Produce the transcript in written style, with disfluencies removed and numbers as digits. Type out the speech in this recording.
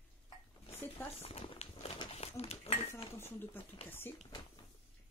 Ces tasses, on va faire attention de ne pas tout casser.